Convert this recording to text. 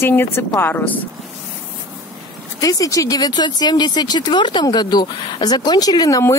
Гостиницы «Парус». В 1974 году закончили намыв.